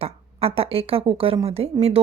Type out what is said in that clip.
आता एका कुकरमध्ये मी